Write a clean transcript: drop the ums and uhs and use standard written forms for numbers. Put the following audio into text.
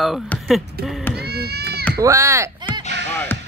What? All right.